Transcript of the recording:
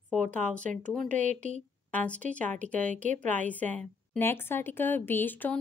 4280 unstitch article के price हैं। Next article beige tone.